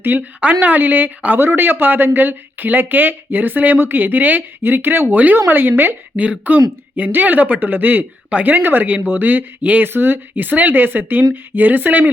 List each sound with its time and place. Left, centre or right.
0.2 s speech: right
5.1 s a woman's voice: right
6.4 s speech: right